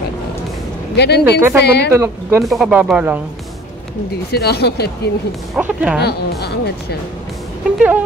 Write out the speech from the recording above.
Hindi, Ganon din, sir. kahit Ganito lang, ganito kababa lang. Hindi, sir, aangat yun. Bakit yan? Oo, aangat siya. Hindi ah.